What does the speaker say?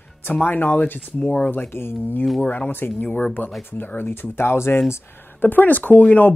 To my knowledge, it's more of like a newer, I don't want to say newer, but like from the early 2000s. The print is cool, you know,